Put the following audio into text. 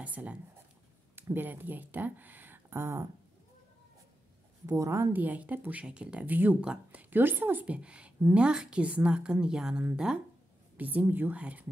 Məsələn, belə deyək də, boran deyək də bu şəkildə. Вьюга. Görürsünüzmü? Мягкий знакın yanında bizim U hərfimiz.